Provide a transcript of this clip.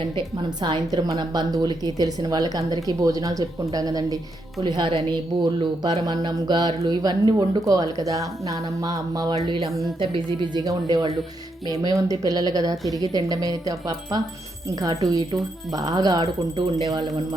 అంటే మనం సాయంత్రం మన బంధువులకి తెలిసిన వాళ్ళకి అందరికీ భోజనాలు చెప్పుకుంటాం కదండి. పులిహారని, బూర్లు, పరమన్నం, గారెలు ఇవన్నీ వండుకోవాలి కదా. నానమ్మ, అమ్మ వాళ్ళు వీళ్ళంతా బిజీ బిజీగా ఉండేవాళ్ళు. మేమేముంది పిల్లలు కదా, తిరిగి తినడమే తప్ప ఇంకా అటు ఇటు బాగా ఆడుకుంటూ ఉండేవాళ్ళం అనమాట.